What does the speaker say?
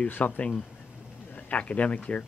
Do something academic here.